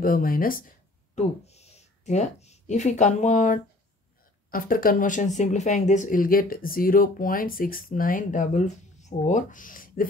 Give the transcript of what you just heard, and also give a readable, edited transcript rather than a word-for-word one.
Power minus 2. Clear? If we convert, after conversion, simplifying this, we'll get 0.6944. இது.